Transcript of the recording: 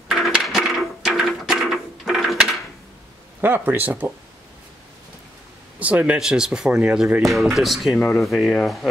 Ah, pretty simple. So I mentioned this before in the other video that this came out of a